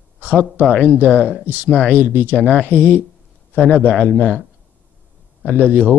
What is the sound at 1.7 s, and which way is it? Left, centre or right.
Speech, left.